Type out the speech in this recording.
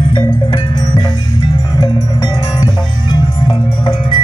(no speech)